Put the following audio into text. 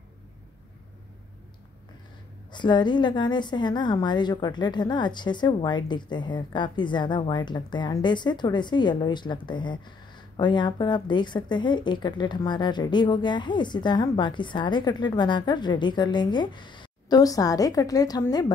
Slurry लगाने से है ना हमारे जो कटलेट है ना अच्छे से वाइट दिखते हैं, काफ़ी ज़्यादा वाइट लगते हैं, अंडे से थोड़े से येलोइश लगते हैं। और यहाँ पर आप देख सकते हैं एक कटलेट हमारा रेडी हो गया है। इसी तरह हम बाकी सारे कटलेट बनाकर रेडी कर लेंगे। तो सारे कटलेट हमने